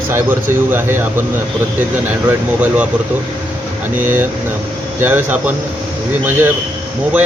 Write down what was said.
सायबरचं युग आहे, आपण प्रत्येकजण अँड्रॉईड मोबाईल वापरतो आणि ज्यावेळेस आपण म्हणजे मोबाईल.